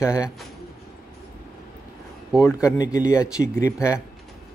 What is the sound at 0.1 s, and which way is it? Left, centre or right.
Speech, centre.